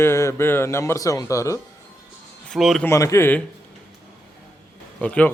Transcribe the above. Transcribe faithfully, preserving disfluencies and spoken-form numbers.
నెంబర్సే ఉంటారు ఫ్లోర్కి మనకి. ఓకే.